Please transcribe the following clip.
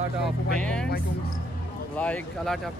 Lot of bands, like a lot of.